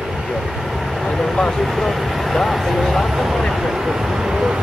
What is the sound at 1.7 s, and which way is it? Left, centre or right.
Vehicle, centre.